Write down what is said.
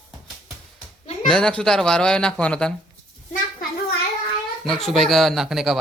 લે નકશું, તારો વારો આવ્યો નાખવાનો તને. નાખવાનો વારો આવ્યો. નકશુભાઈ કા નાખને કા.